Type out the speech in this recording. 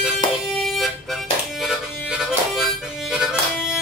(no speech)